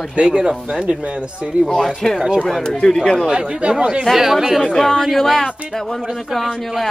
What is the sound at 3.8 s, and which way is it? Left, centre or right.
Speech, right.